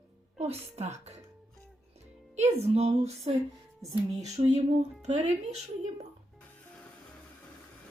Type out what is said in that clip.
Ось так. І знову все змішуємо, перемішуємо.